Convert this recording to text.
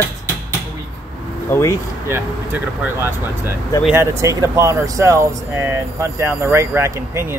A week. A week? Yeah, we took it apart last Wednesday. That we had to take it upon ourselves and hunt down the right rack and pinion.